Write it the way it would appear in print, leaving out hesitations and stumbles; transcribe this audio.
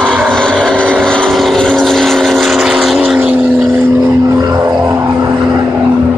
(no speech)